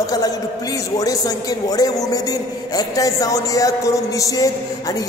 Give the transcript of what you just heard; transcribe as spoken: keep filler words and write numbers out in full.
लोकां लागीं प्लीज व्हडे संख्येन, व्हडे उमेदीन एकठांय जावन येयात, करूंक निशेध आनी.